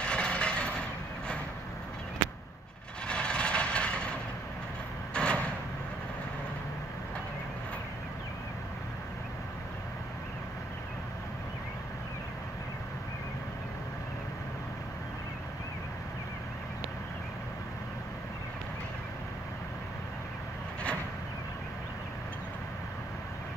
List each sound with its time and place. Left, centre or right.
0.0 s mechanisms: centre
3.1 s vehicle: centre
5.1 s a sound: centre